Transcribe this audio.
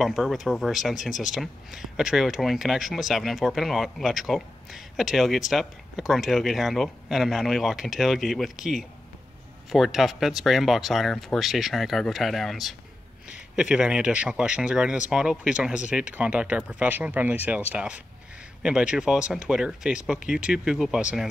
Bumper with reverse sensing system, a trailer towing connection with 7 and 4 pin electrical, a tailgate step, a chrome tailgate handle, and a manually locking tailgate with key. Ford ToughBed spray and box liner, and 4 stationary cargo tie downs. If you have any additional questions regarding this model, please don't hesitate to contact our professional and friendly sales staff. We invite you to follow us on Twitter, Facebook, YouTube, Google+, and